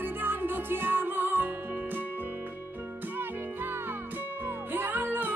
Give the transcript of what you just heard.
Gridando ti amo. E allora.